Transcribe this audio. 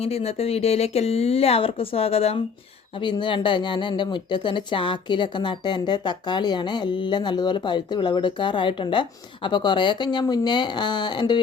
ഇന്നത്തെ വീഡിയോയിലേക്ക് എല്ലാവർക്കും സ്വാഗതം. അപ്പോൾ ഇന്ന് കണ്ട ഞാൻ എന്റെ മുറ്റത്ത് തന്നെ ചാക്കിലൊക്കെ നട്ട എന്റെ തക്കാളിയാണ്. എല്ലാം നല്ലതുപോലെ പഴുത്ത് വിളവെടുക്കാറായിട്ടുണ്ട്. അപ്പോൾ കുറേയൊക്കെ ഞാൻ മുന്നേ എന്റെ